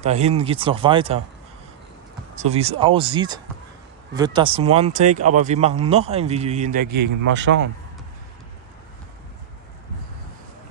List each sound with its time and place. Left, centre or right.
0.0 s speech: centre
2.3 s speech: centre